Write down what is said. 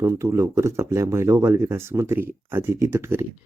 परंतु लवकरच आपल्या महिला व बालविकास मंत्री आदिती तटकरे.